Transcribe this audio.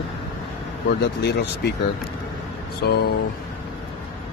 For that little speaker. So.